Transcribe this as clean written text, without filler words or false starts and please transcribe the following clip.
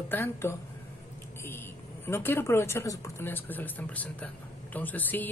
Tanto y no quiere aprovechar las oportunidades que se le están presentando. Entonces sí.